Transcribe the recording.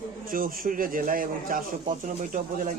64টা জেলায় এবং 495টা উপজেলায়।